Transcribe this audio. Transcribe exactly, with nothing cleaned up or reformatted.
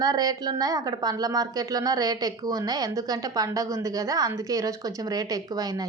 రేట్లు ఉన్నాయి అక్కడ పండ్ల మార్కెట్లోన రేట్ ఎక్కువ ఉన్నాయి. ఎందుకంటే పండగ ఉంది కదా, అందుకే ఈరోజు కొంచెం రేట్ ఎక్కువైనాయి.